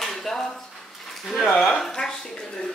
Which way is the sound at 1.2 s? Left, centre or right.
Centre.